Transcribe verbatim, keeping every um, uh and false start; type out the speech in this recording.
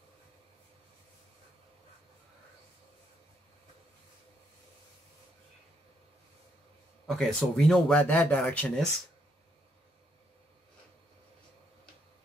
Okay, so we know where that direction is.